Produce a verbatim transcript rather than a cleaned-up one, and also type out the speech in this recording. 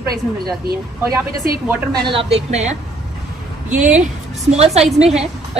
Price में मिल जाती हैं। और यहाँ पे जैसे एक वाटरमेलन आप देख रहे हैं, ये स्मॉल साइज में है।